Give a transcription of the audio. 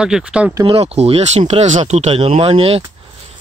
Tak jak w tamtym roku. Jest impreza tutaj normalnie.